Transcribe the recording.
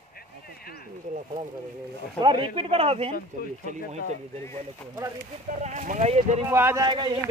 थोड़ा रिपीट कर रहा। चलिए चलिए वहीं चलिए, जरीबुआ लेके थोड़ा रिपीट कर रहा है। मंगाइए, जरीबुआ आ जाएगा यहीं।